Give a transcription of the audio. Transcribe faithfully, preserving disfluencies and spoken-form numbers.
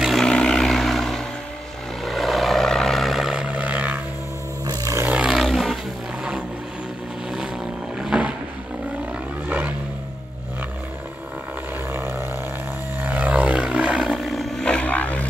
(no speech)